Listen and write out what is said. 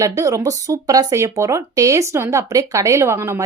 லட்டு ரொம்ப சூப்பராக செய்ய போகிறோம். டேஸ்ட் வந்து அப்படியே கடையில் வாங்கின மாதிரி.